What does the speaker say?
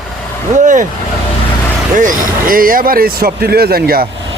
এই এবার এই সবটি লয়ে যান গা।